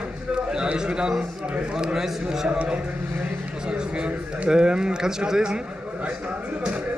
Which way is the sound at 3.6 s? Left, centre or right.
Right.